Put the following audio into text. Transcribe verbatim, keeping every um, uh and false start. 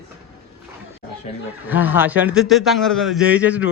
हा हा आणि ते ते सांगणार होतो, जयच्या.